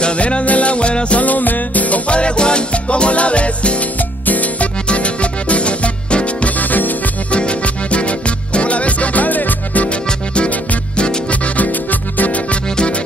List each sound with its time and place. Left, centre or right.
0.2 s music: left
1.2 s music: left
2.0 s music: left
4.3 s music: left
4.8 s music: left
6.6 s music: left
7.2 s music: left
11.4 s music: left